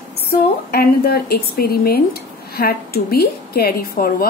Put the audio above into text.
So another experiment had to be carried forward.